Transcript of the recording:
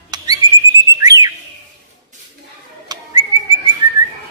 (no speech)